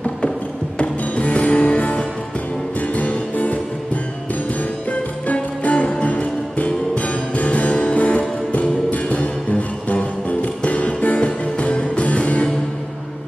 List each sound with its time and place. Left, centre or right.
0.7 s music: left
5.3 s music: left